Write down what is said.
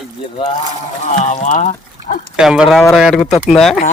ఎంబడి రామారావు ఎక్కడ గుర్తొస్తుందా?